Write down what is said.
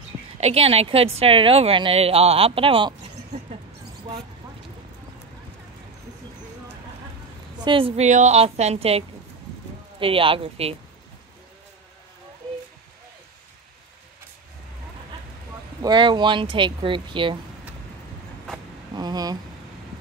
Again, I could start it over and edit it all out, but I won't. This is real, authentic videography. We're a one-take group here.